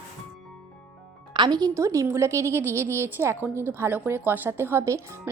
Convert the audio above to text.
আমি কিন্তু ডিমগুলোকে এদিকে দিয়ে দিয়েছি, এখন কিন্তু ভালো করে কষাতে হবে।